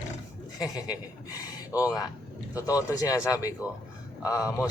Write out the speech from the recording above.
Oo nga. Totoo itong sinasabi ko. Most